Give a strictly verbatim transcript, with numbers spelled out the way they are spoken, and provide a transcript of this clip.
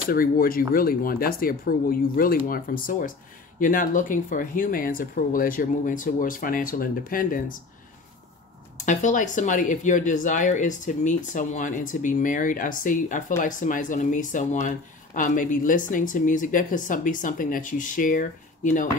The reward you really want. That's the approval you really want from source. You're not looking for a human's approval as you're moving towards financial independence. I feel like somebody, if your desire is to meet someone and to be married, I see, I feel like somebody's gonna meet someone, um, maybe listening to music. That could be something that you share, you know,